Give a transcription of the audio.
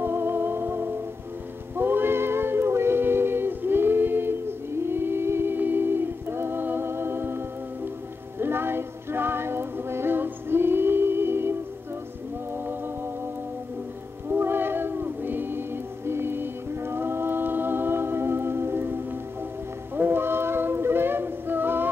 When we see Jesus, life's trials will seem so small. When we see Christ, one glimpse.